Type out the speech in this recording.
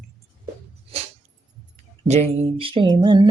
Jai Shriman.